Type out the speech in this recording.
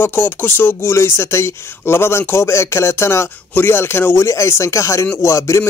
Koob kusoo guulaysatay, labadan koob ee kaleetana horyaalkana weli aysan ka harin waa.